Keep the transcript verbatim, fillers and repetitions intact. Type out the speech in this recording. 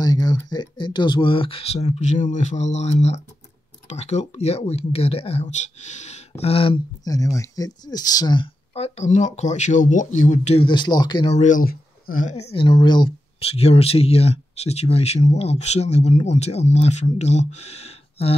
There you go, it, it does work. So presumably if I line that back up, yeah, we can get it out. Um, anyway, it, it's uh, I, I'm not quite sure what you would do this lock in a real uh, in a real security uh, situation. I certainly wouldn't want it on my front door.